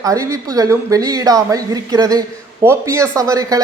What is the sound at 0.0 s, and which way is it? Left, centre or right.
Speech, centre.